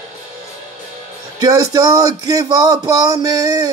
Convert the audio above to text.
Just don't give up on me.